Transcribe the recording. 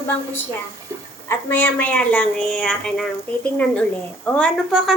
Ko siya. At maya-maya lang ay akin ang titingnan uli. O ano po.